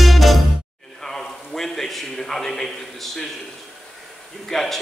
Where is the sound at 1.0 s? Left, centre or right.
Centre.